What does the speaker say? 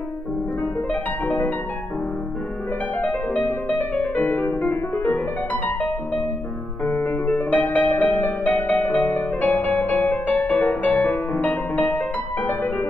(no speech)